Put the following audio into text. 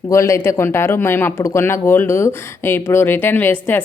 Gold అయితే కొంటారు. మేము అప్పుడు కొన్న గోల్డ్ ఇప్పుడు రిటర్న్ వేస్తే.